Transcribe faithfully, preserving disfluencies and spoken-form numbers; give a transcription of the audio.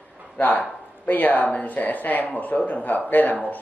Rồi, bây giờ mình sẽ xem một số trường hợp. Đây là một.